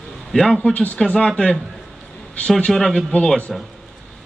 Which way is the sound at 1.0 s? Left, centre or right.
Centre.